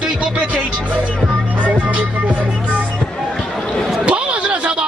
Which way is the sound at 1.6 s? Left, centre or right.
Right.